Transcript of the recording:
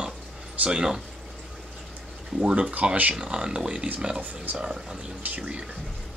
So, you know, word of caution on the way these metal things are on the interior.